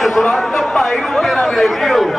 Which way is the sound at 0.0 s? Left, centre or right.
Centre.